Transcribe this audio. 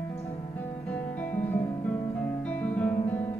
(no speech)